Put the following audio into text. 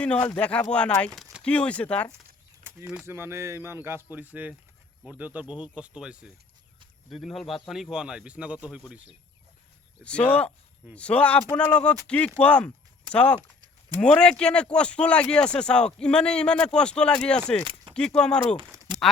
দিন হ'ল দেখা পোৱা নাই, কি হৈছে তাৰ? কি হৈছে মানে, ইমান গাছ পৰিছে, মোৰ দেউতাৰ বহুত কষ্ট পাইছে। 2 দিন হ'ল ভাত পানী খোৱা নাই, বিচনাগত হৈ পৰিছে। চ' আপোনালোকক কি ক'ম, চাওক মোৰে কেনে কষ্ট লাগি আছে, চাওক ইমানে ইমানে কষ্ট লাগি আছে, কি ক'ম আৰু।